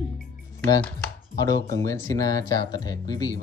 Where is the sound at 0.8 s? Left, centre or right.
Centre.